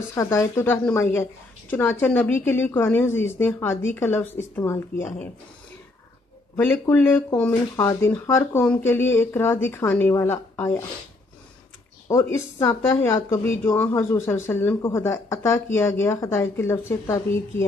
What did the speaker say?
हदायत रहनुमाई है। चुनांचे नबी के लिए कुरान अज़ीज़ ने हादी का लफ्ज़ इस्तेमाल किया है। वलिकुल्ल कौमिन हादिन, हर कौम के लिए एक राह दिखाने वाला आया। और इस ज़ाब्ता हयात को भी जो हज़ूर सल्लल्लाहु अलैहि वसल्लम को अता किया गया, हदायत के लफ्ज़ से ताबीर किया।